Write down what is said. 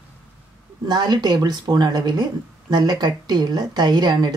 4 table spoon അളവിൽ നല്ല കട്ടിയുള്ള തൈരാണ്.